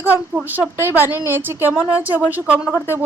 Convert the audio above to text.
আমি পুরো সবটাই বানিয়ে নিয়েছি। কেমন হয়েছে অবশ্যই কমেন্ট করতে।